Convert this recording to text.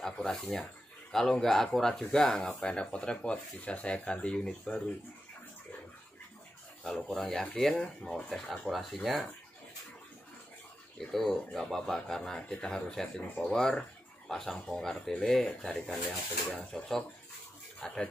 Akurasinya. Kalau nggak akurat juga ngapain repot-repot, bisa saya ganti unit baru. Kalau kurang yakin mau tes akurasinya itu nggak apa-apa, karena kita harus setting power, pasang bongkar tele, carikan yang peluru yang cocok. Ada.